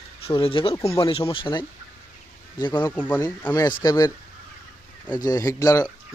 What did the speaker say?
শরীরে যে কোনো কোম্পানি, সমস্যা নাই, যে কোনো কোম্পানি। আমি এসকেপের এই যে হিটলার।